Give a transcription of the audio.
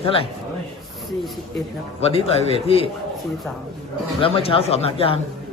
เท่าไหร่ 41ครับ วันนี้ต่อยเวทที่ 43 แล้วเมื่อเช้าสอบหนักยัง